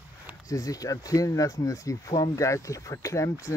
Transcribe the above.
Sie sich erzählen lassen, dass die formgeistig verklemmt sind.